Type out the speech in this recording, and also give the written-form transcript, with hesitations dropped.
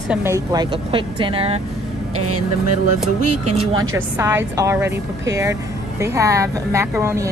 To make like a quick dinner in the middle of the week and you want your sides already prepared, they have macaroni.